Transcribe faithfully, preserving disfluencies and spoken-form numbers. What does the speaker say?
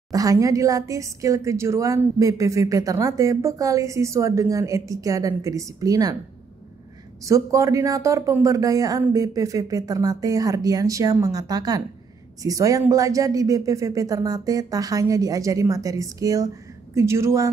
Tak hanya dilatih skill kejuruan, B P V P Ternate bekali siswa dengan etika dan kedisiplinan. Subkoordinator Pemberdayaan B P V P Ternate Hardiansyah mengatakan, siswa yang belajar di B P V P Ternate tak hanya diajari materi skill kejuruan,